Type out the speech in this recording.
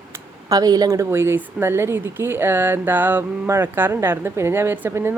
ആ വെയിലങ്ങോട്ട് പോയി ഗൈസ്. നല്ല രീതിക്ക് എന്താ മഴക്കാറുണ്ടായിരുന്നു. പിന്നെ ഞാൻ വിചാരിച്ച പിന്നെ.